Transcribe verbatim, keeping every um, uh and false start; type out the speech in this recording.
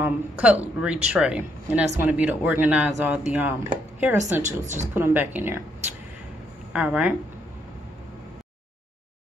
Um, cutlery tray, and that's gonna be to organize all the um, hair essentials. Just put them back in there. All right.